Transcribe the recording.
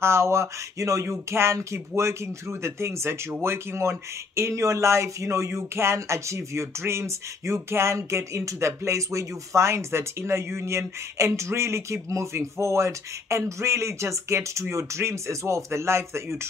Power. You can keep working through the things that you're working on in your life. You can achieve your dreams. You can get into that place where you find that inner union and really keep moving forward and really just get to your dreams as well of the life that you